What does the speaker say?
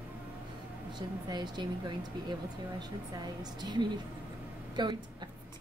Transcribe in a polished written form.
I shouldn't say, is Jamie going to be able to? I should say, is Jamie going to have